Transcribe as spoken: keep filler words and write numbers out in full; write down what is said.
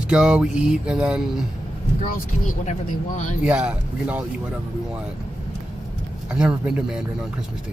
Go, we eat, and then... Girls can eat whatever they want. Yeah, we can all eat whatever we want. I've never been to Mandarin on Christmas Day.